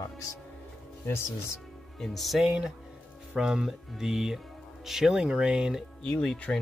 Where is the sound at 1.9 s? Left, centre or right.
Centre.